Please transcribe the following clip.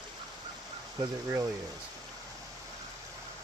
Because it really is.